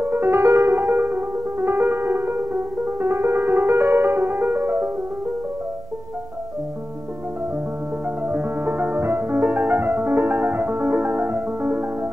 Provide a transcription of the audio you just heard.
(no speech)